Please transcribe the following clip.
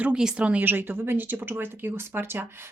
Drugiej strony, jeżeli to Wy będziecie potrzebować takiego wsparcia,